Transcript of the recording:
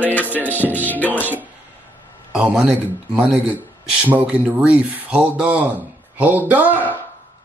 Oh, my nigga smoking the reef. Hold on. Hold on.